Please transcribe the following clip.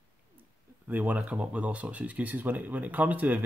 They want to come up with all sorts of excuses. When it comes to the